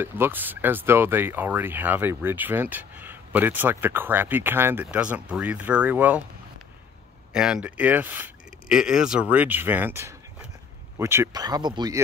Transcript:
It looks as though they already have a ridge vent, but it's like the crappy kind that doesn't breathe very well. And if it is a ridge vent, which it probably